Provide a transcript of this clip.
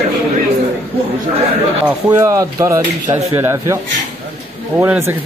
أخويا الدار هذه اللي شعلت فيها العافية، اولا أنا ساكن.